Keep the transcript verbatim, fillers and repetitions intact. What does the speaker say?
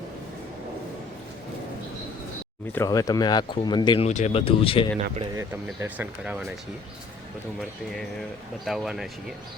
મિત્રો, હવે તમે આખું મંદિરનું જે બધું છે એને આપણે તમને દર્શન કરાવવાના છીએ, બધું મળતે બતાવવાના છીએ.